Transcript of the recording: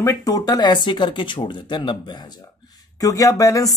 में टोटल ऐसे करके छोड़ देते हैं 90,000, क्योंकि आप बैलेंस।